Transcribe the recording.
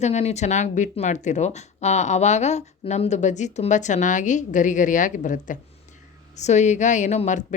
ನೀವು ಚೆನ್ನಾಗಿ ಬೀಟ್ ಮಾಡ್ತೀರೋ ಆವಾಗ ನಮ್ಮದು ಬಜ್ಜಿ ತುಂಬ ಚೆನ್ನಾಗಿ ಗರಿ ಗರಿಯಾಗಿ ಬರುತ್ತೆ. ಸೊ ಈಗ ಏನೋ ಮರ್ತು.